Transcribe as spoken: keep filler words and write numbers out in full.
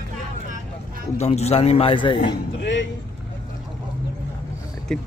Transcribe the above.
O dono dos animais aí. Tem